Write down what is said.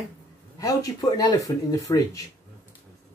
How do you put an elephant in the fridge?